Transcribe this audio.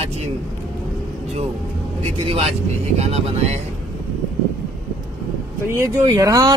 प्राचीन जो रीति रिवाज पे ये गाना बनाया है। तो ये जो यरहा